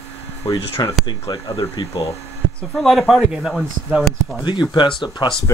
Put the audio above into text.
Where you're just trying to think like other people. So for a lighter party game, that one's fun. I think you passed up Prosperity.